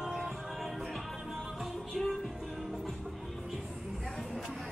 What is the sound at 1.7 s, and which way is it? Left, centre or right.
Music, centre.